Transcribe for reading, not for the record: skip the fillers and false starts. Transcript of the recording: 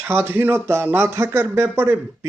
স্বাধীনতা না থাকার ব্যাপারে।